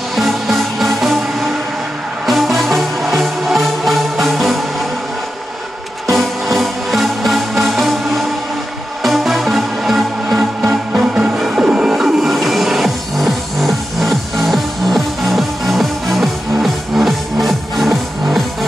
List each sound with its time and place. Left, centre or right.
0.1 s music: centre
6.0 s music: centre
10.6 s music: centre